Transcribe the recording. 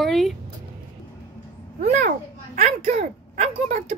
No, I'm good. I'm going back to